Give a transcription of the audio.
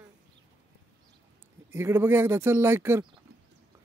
इकडे बघ एकदा, चल लाईक कर.